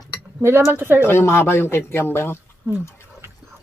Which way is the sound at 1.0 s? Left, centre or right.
Left.